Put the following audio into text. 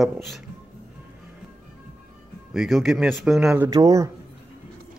Pebbles. Will you go get me a spoon out of the drawer?